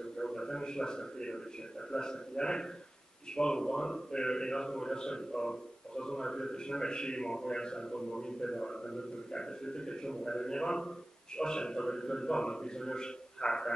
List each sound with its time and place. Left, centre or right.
0.2 s a man's voice: centre